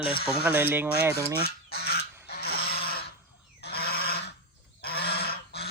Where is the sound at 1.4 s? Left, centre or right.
Left.